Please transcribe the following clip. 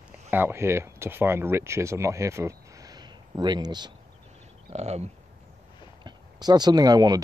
out here to find riches. I'm not here for rings. So that's something I want to